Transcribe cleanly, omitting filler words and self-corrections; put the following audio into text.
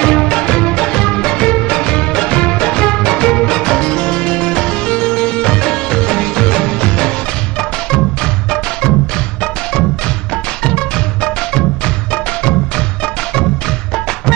(no speech)